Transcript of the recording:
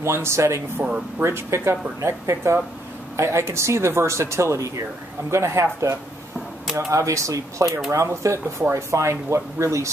One setting for bridge pickup or neck pickup. I can see the versatility here. I'm going to have to, obviously play around with it before I find what really